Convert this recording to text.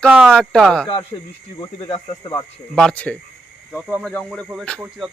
একটা হালকা, আর সেই বৃষ্টির গতিবেগ আস্তে আস্তে বাড়ছে। বাড়ছে। যত আমরা জঙ্গলে প্রবেশ করছি তত।